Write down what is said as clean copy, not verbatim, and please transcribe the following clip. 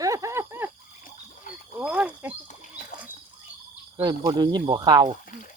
โอ้ย เคยบ่ได้ยินบ่ข่าว